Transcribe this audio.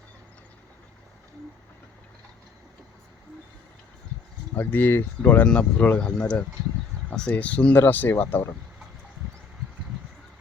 अगदी डोळ्यांना भुरळ घालणारं असे सुंदर असे वातावरण.